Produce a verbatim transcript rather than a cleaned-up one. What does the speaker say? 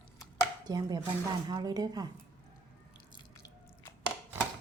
แกงแบบบ้านๆเฮาเลยเด้อค่ะ